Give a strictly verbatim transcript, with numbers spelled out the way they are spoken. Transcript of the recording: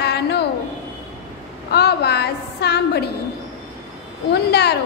અવાજ સાંભળી ઉંદરો.